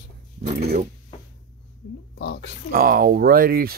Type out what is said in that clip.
Yep. Box. Alrighty.